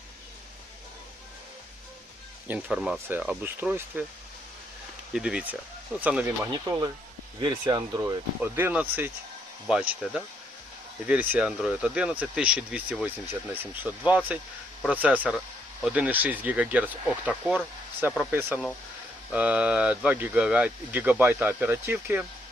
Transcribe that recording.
Информация об устройстве. І дивіться, ну, це нові магнітоли, версія Android 11, бачите, да? Версія Android 11, 1280 на 720, процесор 1,6 ГГц Octa-Core, все прописано, 2 ГБ оперативки.